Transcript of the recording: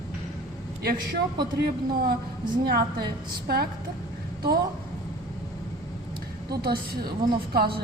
Якщо потрібно зняти спектр, то тут ось воно вказує.